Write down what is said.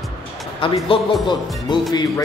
I mean, look, look, look. Moofy,